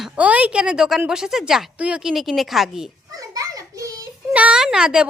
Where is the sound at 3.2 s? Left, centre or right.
Right.